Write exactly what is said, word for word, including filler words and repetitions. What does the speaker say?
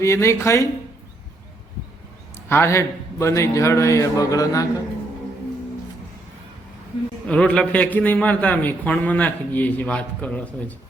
એ નહીં ખાઈ. હાર હેડ બનાવી જડ એ બગડો ના કર. રોટલા ફેંકી નહીં મારતા, અમે ખોણમાં નાખી દઈએ છીએ. વાત કરો છો.